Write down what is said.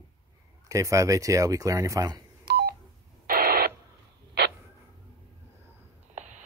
K5AT, I'll be clear on your final.